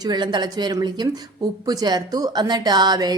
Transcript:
വെള്ളം തിളച്ച് വരുമ്പോഴേക്കും ഉപ്പ് ചേർത്തു. എന്നിട്ട് ആ